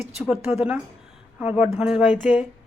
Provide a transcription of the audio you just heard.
কিচ্ছু করতে হতো না। আমার বর্ধমানের বাড়িতে।